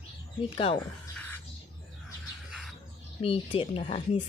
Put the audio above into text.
มี 9 มี 7 นะคะ มี